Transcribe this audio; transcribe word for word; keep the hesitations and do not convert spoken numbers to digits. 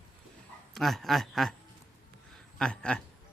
আয় আয় আয় আয় আয়।